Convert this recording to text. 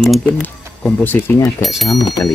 Mungkin komposisinya agak sama kali.